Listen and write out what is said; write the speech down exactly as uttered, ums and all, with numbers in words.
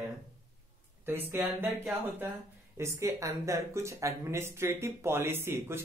तो इसके अंदर क्या होता है, इसके अंदर कुछ एडमिनिस्ट्रेटिव पॉलिसी, कुछ।